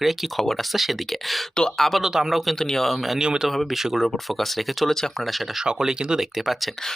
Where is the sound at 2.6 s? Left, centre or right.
Centre.